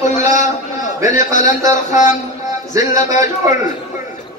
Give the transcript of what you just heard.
اللہ بن قلندر خان، ضلع باجوڑ۔